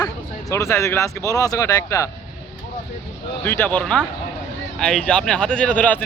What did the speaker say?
ছোট সাইজ এগুলো। আজকে বড় আছে কয়টা? একটা দুইটা বড় না? এই যে আপনি হাতে যেটা ধরে আছেন।